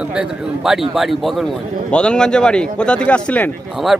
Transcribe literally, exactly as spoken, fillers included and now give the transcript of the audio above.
বাড়ি বাড়ি বদনগঞ্জ। বদনগঞ্জে বাড়ি। কোথা থেকে আসছিলেন? আমার।